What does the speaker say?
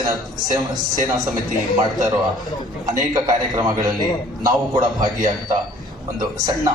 ಸೇನಾ ಸಮಿತಿ ಮಾಡ್ತಾ ಇರುವ ಅನೇಕ ಕಾರ್ಯಕ್ರಮಗಳಲ್ಲಿ ನಾವು ಕೂಡ ಭಾಗಿಯಾಗ್ತಾ ಒಂದು ಸಣ್ಣ.